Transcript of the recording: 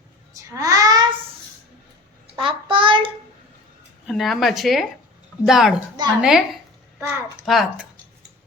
છાશ, પાપડ. અને આમાં છે દાળ અને ભાત. ભાત.